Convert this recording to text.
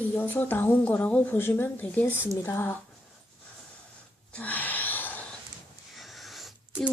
이어서 나온 거라고 보시면 되겠습니다. 자, 이